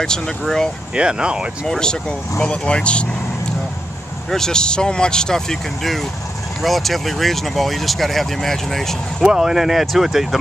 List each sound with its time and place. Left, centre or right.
0.0 s speech: centre
0.9 s speech: centre
1.7 s speech: centre
4.3 s speech: centre
9.2 s speech: centre